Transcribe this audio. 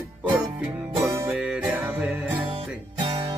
Por fin volveré a verte.